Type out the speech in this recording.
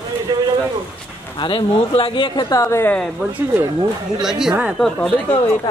আরে মুখ লাগিয়ে খেতে হবে বলছি যে, মুখ লাগিয়ে। হ্যাঁ তো তবেই তো এটা।